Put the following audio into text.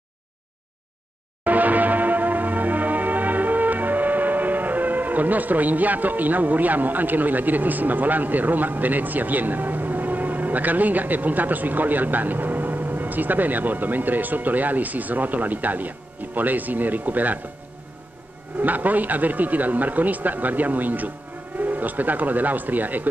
Col nostro inviato inauguriamo anche noi la direttissima volante Roma-Venezia-Vienna. La carlinga è puntata sui colli albani. Si sta bene a bordo mentre sotto le ali si srotola l'Italia, il Polesine recuperato. Ma poi, avvertiti dal marconista, guardiamo in giù. Lo spettacolo dell'Austria è quello.